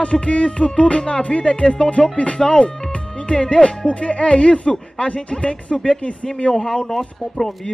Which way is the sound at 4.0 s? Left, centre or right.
Left.